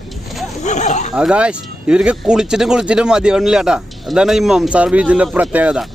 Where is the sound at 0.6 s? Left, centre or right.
Left.